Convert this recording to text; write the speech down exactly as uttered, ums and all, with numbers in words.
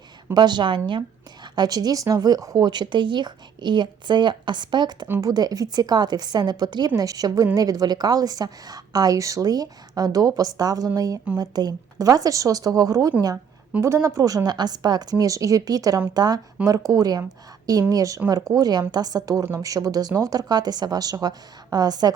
Бажання, чи дійсно ви хочете їх, і цей аспект буде відсікати все непотрібне, щоб ви не відволікалися, а йшли до поставленої мети. двадцять шостого грудня буде напружений аспект між Юпітером та Меркурієм і між Меркурієм та Сатурном, що буде знов торкатися вашого сектора.